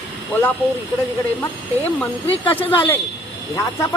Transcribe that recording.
कोल्हापूर इकडे तिकडे, मग ते मंत्री कसे झाले ह्याचा पण.